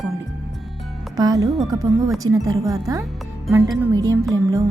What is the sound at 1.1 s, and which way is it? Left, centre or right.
Speech, centre.